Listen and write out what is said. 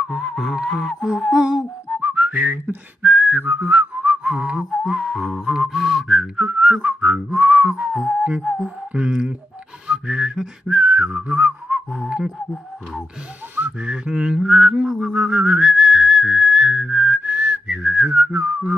(no speech)